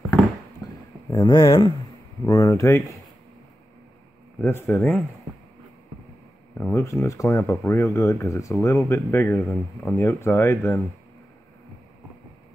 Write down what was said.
And then we're going to take this fitting and loosen this clamp up real good because it's a little bit bigger than on the outside than